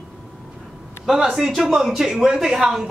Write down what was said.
Vâng ạ, xin chúc mừng chị Nguyễn Thị Hằng.